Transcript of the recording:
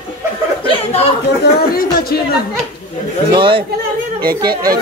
¿Qué te da risa, chino? No es que.